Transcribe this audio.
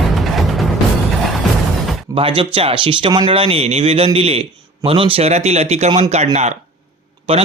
भाजपच्या शिष्टमंडळाने निवेदन दिले म्हणून शहरातील अतिक्रमण काढणार.